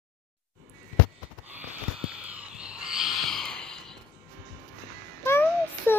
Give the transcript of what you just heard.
I'm so